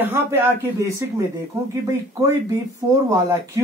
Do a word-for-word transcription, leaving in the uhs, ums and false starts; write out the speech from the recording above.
यहाँ पे आके बेसिक में देखूं कि भाई कोई भी फोर वाला क्यूब।